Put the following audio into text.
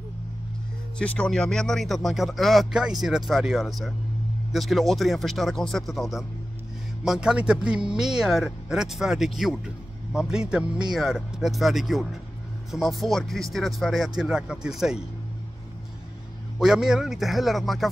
Syskon, jag menar inte att man kan öka i sin rättfärdiggörelse. Det skulle återigen förstöra konceptet av den. Man kan inte bli mer rättfärdiggjord. Man blir inte mer rättfärdiggjord. För man får Kristi rättfärdighet tillräknat till sig. Och jag menar inte heller att man kan